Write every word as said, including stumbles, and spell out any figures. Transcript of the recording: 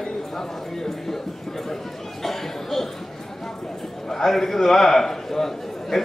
யார் எடுக்கிறது? வா.